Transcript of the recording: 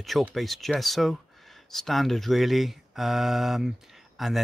Chalk-based gesso, standard really, and then.